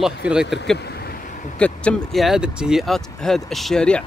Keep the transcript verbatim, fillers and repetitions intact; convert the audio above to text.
الله فين غيتركب، وكتم اعاده تهيئات هذا الشارع.